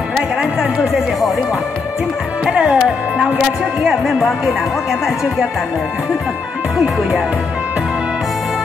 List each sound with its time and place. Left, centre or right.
0.4 s music: centre
2.5 s music: centre
3.8 s speech: centre